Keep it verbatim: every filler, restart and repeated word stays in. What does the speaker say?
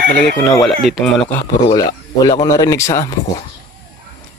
Palagay ko na wala ditong manok ah, pero wala. Wala ko narinig sa amo ko.